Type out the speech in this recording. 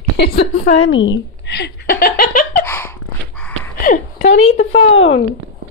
You're so funny. Don't eat the phone.